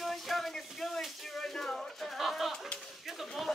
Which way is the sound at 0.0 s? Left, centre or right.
Centre.